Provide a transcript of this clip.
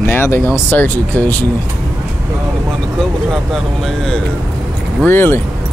Now they gonna search it because you. All them undercovers hopped out on their ass. Really?